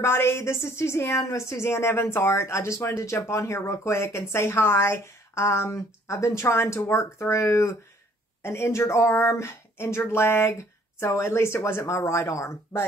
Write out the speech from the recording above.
Everybody, this is Suzanne with Suzanne Evans Art. I just wanted to jump on here real quick and say hi. I've been trying to work through an injured arm, injured leg, so at least it wasn't my right arm. But